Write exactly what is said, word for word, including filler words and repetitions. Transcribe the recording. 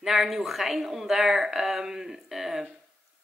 Naar Nieuwegein om daar um, uh,